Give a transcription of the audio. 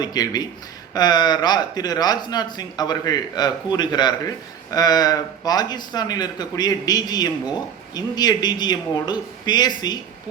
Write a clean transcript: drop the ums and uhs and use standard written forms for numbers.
கேள்வி, திரு ராஜ்நாத் சிங் அவர்கள் கூறுகிறார்கள், பாகிஸ்தானில் இருக்கக்கூடிய டிஜிஎம்ஓ இந்திய டிஜிஎம்ஓடு பேசி